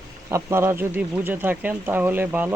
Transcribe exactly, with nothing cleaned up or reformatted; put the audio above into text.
আপনারা যদি বুঝে থাকেন তাহলে ভালো।